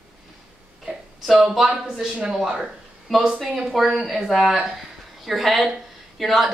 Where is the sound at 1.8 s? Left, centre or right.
Centre.